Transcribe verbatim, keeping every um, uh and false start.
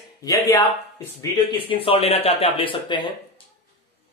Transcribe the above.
यदि आप इस वीडियो की स्क्रीनशॉट लेना चाहते हैं आप ले सकते हैं।